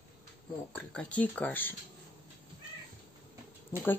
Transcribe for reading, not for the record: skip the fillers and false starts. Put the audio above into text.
Мокрый. Какие каши? Никакие.